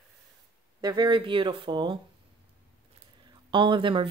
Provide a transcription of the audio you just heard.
They're very beautiful. All of them are